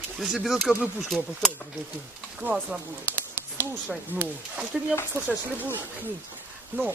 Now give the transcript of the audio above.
Если безотказную пушку поставить на балкон. Классно будет. Слушай, ну ты меня слушаешь или будешь гнить? Но.